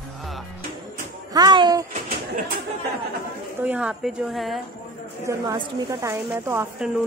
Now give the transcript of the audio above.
हाय। तो यहाँ पे जो है जन्माष्टमी का टाइम है, तो आफ्टरनून।